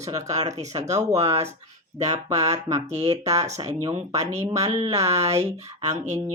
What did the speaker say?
Sa kakaarte sa gawas, dapat makita sa inyong panimalay ang inyong.